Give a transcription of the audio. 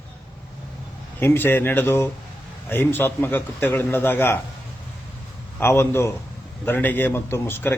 ಹಿಂಸೆ ನಡೆದು ಅಹಿಂಸಾತ್ಮಕ ಕೃತ್ಯಗಳು ನಡೆದಾಗ ಆ ಒಂದು ಧರಣಿಗೆ ಮತ್ತು ಮುಷ್ಕರ.